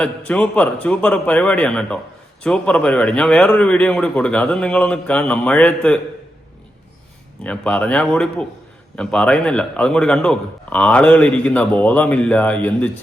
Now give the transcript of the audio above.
Super super പരിപാടിയാണ് കേട്ടോ, super പരിപാടി. ഞാൻ വേറൊരു വീഡിയോ കൂടി കൊടുക്കാം, അത് നിങ്ങളൊന്ന് കാണണം. മഴയത്ത് ഞാൻ പറഞ്ഞാ കൂടിപ്പോ, ഞാൻ പറയുന്നില്ല, അതും കൂടി കണ്ടു നോക്ക്. ആളുകൾ ഇരിക്കുന്ന ബോധമില്ല, എന്ത്.